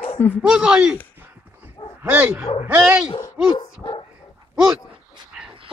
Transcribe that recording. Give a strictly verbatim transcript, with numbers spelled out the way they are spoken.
Buzai! Hei, hei, Pussi! Pussi!